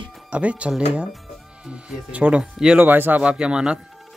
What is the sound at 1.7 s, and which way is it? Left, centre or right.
Speech, right.